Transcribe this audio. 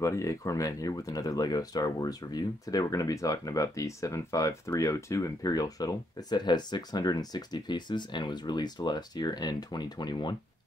Buddy, Acornman here with another LEGO Star Wars review. Today we're going to be talking about the 75302 Imperial Shuttle. This set has 660 pieces and was released last year in 2021.